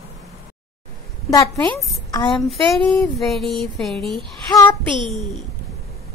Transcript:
That means I am very, very, very happy.